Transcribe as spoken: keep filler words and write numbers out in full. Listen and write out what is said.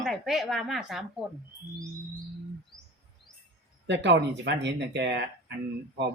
ได้เป๊ะว่ามาสามคน แต่เก่านี่สิฝันเห็นตั้งแต่อันพอ